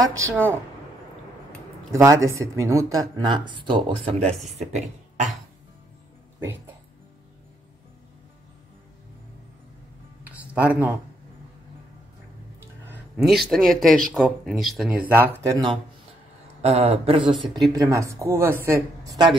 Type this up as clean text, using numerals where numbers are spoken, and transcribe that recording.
Tačno 20 minuta na 180 stepeni. Evo, vidite. Stvarno, ništa nije teško, ništa nije zahtevno, brzo se priprema, skuva se, stavi.